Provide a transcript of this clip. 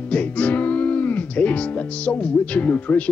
Dates. Taste that's so rich in nutrition.